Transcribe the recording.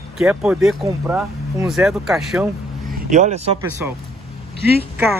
Que é poder comprar um Zé do Caixão. E olha só, pessoal, que carro.